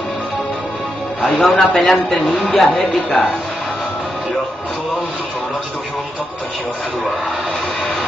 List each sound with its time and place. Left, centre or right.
1.3 s a man's voice: left
2.5 s speech: centre